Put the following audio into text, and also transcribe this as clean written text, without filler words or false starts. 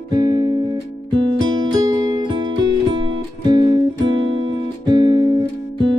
(no speech)